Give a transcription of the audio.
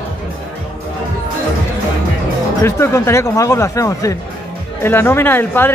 Esto contaría como algo blasfemo, sí. En la nómina del padre.